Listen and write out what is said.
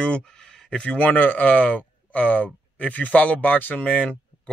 If you want to, if you follow boxing, man, go.